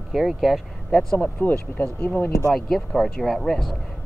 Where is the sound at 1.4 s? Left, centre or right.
Left.